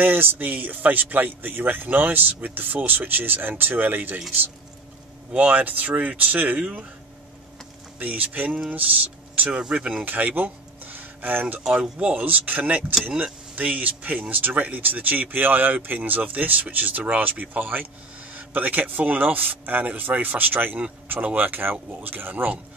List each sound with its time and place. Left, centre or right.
0.0 s speech: right
5.3 s speech: right
6.6 s speech: centre
8.0 s speech: right
9.6 s speech: right
10.0 s speech: right
11.7 s speech: right